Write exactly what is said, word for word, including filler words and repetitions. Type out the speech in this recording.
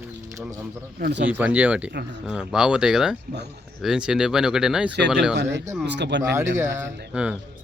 రెండు సంవత్సరాలు. ఈ పని చేయబట్టి ఆ, బాగా పోతాయి కదా. ఏం సేంద్రియ పని ఒకటేనా, ఇసుక పనులు ఏమన్నా? ఇసుక పని. బాడిగా. ఆ.